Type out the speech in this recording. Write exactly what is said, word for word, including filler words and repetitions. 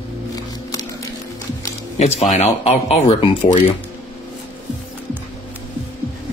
It's fine. I'll, I'll, I'll rip them for you.